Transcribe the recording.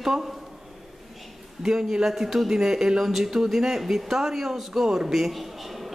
Di ogni latitudine e longitudine, Vittorio Sgorbi.